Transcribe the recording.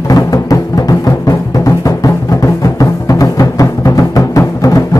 (no speech)